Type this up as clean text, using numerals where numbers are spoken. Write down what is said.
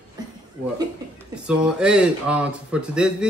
What? So, hey, for today's video.